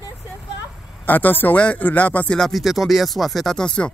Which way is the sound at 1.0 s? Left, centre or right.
Left.